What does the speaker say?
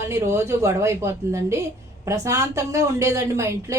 రోజు గొడవ అయిపోతుందండి. ప్రశాంతంగా ఉండేదండి మా ఇంట్లో.